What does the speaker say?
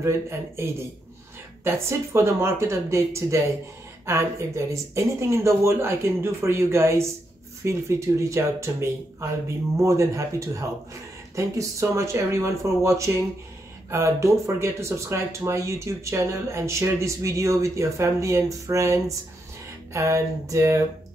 180. That's it for the market update today. And if there is anything in the world I can do for you guys, feel free to reach out to me. I'll be more than happy to help. Thank you so much everyone for watching. Don't forget to subscribe to my YouTube channel and share this video with your family and friends. And